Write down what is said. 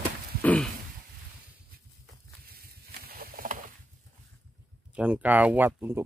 Dan kawat untuk